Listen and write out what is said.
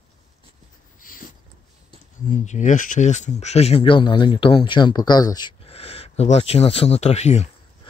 Jeszcze jestem przeziębiony, ale nie to chciałem pokazać. Zobaczcie, na co natrafiłem.